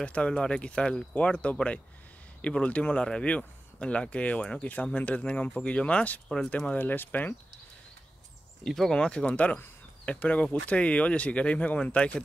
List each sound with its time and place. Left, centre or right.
0.0 s speech: centre
8.6 s speech: centre
9.2 s speech: left